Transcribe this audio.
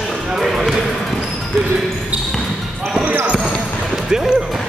Damn.